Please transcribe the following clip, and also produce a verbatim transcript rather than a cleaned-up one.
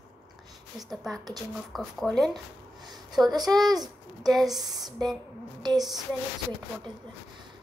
Is the packaging of Kufcolin. So this is Desben Desvenix. Wait, what is that?